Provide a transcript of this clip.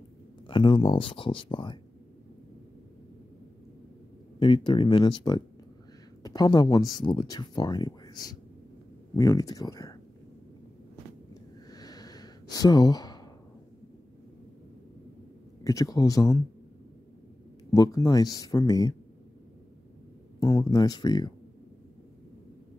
I know the mall's close by. Maybe 30 minutes, but the problem that one's a little bit too far anyways. We don't need to go there. So, get your clothes on. Look nice for me. I'll look nice for you.